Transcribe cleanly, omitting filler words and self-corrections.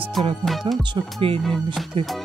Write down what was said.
Tarafından çok beğenilmişti.